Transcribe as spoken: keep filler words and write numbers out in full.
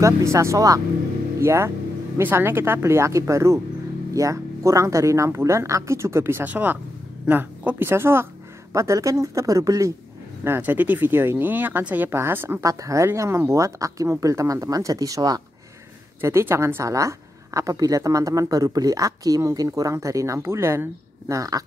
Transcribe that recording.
Bisa soak ya. Misalnya kita beli aki baru ya, kurang dari enam bulan aki juga bisa soak. Nah, kok bisa soak? Padahal kan kita baru beli. Nah, jadi di video ini akan saya bahas empat hal yang membuat aki mobil teman-teman jadi soak. Jadi jangan salah, apabila teman-teman baru beli aki mungkin kurang dari enam bulan. Nah,